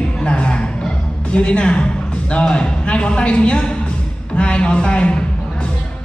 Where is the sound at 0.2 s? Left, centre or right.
Left.